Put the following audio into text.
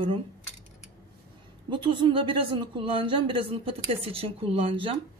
Bu tuzun da birazını kullanacağım. Birazını patates için kullanacağım.